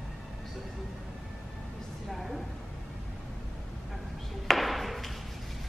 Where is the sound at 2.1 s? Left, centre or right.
Centre.